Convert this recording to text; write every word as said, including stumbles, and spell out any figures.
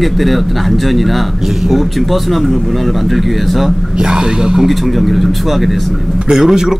객들의 어떤 안전이나 예, 예. 고급진 버스나 문화를 만들기 위해서 야. 저희가 공기청정기를 좀 추가하게 됐습니다. 네, 이런 식으로.